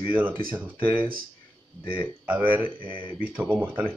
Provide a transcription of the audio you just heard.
Recibido noticias de ustedes, de haber visto cómo están.